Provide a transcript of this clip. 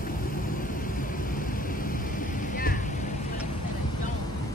Yeah, that's what I said. I don't.